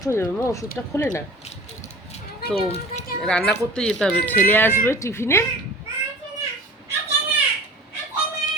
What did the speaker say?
হয়ে যাবে মা, ওষুধটা খোলে না। তো রান্না করতে যেতে হবে, ছেলে আসবে টিফিনে।